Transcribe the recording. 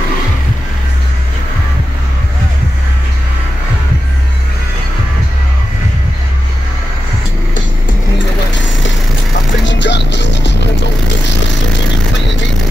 I bet you got it twisted, you don't know the truth. So many player hate.